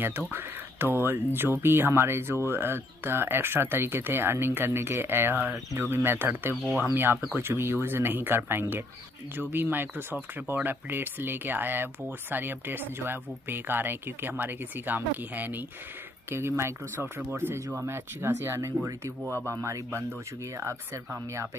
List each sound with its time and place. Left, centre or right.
0.3 s speech: right